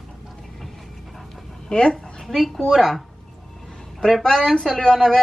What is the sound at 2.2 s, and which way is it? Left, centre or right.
Speech, centre.